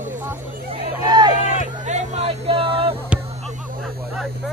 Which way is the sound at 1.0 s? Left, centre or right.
Centre.